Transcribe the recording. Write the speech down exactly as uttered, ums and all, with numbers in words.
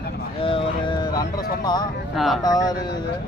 ஒரு ரெண்டரை சொன்னா. ஆ. கரெக்டாக இருக்குது.